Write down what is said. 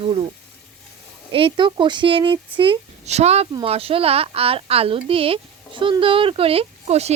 গুঁড়ো। এই তো কষিয়ে নিচ্ছি। সব মশলা আর আলু দিয়ে সুন্দর করে কষিয়ে।